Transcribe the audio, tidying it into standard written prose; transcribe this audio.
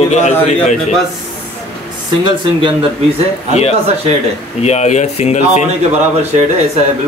अपने पास single SIM के अंदर पीस है, हल्का सा शेड है। ये आ गया सिंगल सिम होने के बराबर शेड है, ऐसा है।